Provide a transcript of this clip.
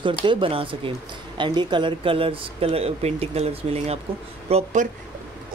करते हुए बना सकें। एंड ये painting colours मिलेंगे आपको प्रॉपर।